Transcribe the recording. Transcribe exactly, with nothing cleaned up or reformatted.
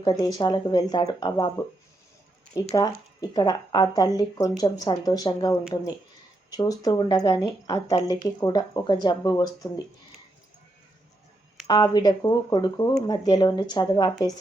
దేశాలకు వెళ్తాడు ఆ బాబు. ఇక ఇక్కడ ఆ తల్లి కొంచెం సంతోషంగా ఉంటుంది. చూస్తూ ఉండగానే ఆ తల్లికి కూడా ఒక జబ్బు వస్తుంది. ఆవిడకు కొడుకు మధ్యలోనే చదువు ఆపేసి.